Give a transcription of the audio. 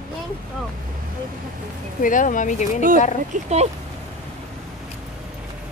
Cuidado, mami, que viene carro. Aquí estoy.